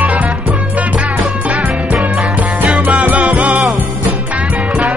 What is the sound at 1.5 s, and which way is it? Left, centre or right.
Music, right.